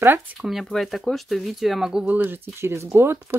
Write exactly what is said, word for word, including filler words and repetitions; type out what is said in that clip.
Практика у меня бывает такое, что видео я могу выложить и через год после.